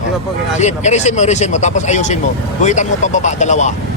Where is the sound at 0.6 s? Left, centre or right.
Centre.